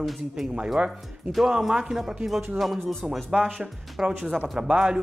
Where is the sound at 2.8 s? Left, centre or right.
Centre.